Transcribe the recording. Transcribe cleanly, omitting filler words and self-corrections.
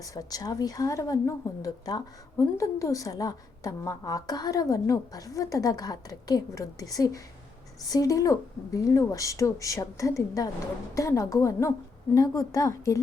ಸ್ವಚ್ಛಾವಿಹಾರವನ್ನು ಹೊಂದುತ್ತಾ ಒಂದೊಂದು ಸಲ ತಮ್ಮ ಆಕಾರವನ್ನು ಪರ್ವತದ ಗಾತ್ರಕ್ಕೆ ವೃದ್ಧಿಸಿ ಸಿಡಿಲು ಬೀಳುವಷ್ಟು ಶಬ್ದದಿಂದ ದೊಡ್ಡ ನಗುವನ್ನು ನಗುತ್ತಾ.